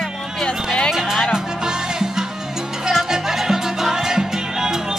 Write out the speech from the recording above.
It won't be as big. I don't know.